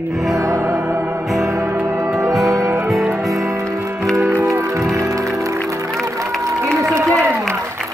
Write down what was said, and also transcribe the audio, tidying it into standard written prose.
Και είναι στο τέρμα.